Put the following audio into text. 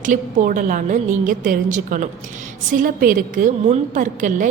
Clip போடலான்னு நீங்கள் தெரிஞ்சுக்கணும். சில பேருக்கு முன் பற்களில்